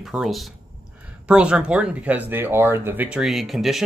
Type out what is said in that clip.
Pearls. Pearls are important because they are the victory condition.